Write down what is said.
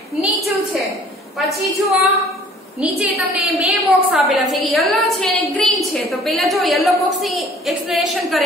નીચું છે. પછી જુઓ, નીચે તમને બે બોક્સ આપેલા છે, યલો છે અને ગ્રીન છે. તો પેલા જો યલો બોક્સ ની એક્સપ્લેનેશન કરે.